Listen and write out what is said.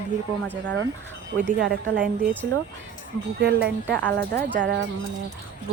ভিড় কম আছে, কারণ ওইদিকে আরেকটা লাইন দিয়েছিল, বুকের লাইনটা আলাদা, যারা মানে।